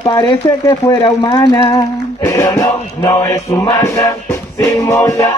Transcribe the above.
Parece que fuera humana. Pero no, no es humana, simula.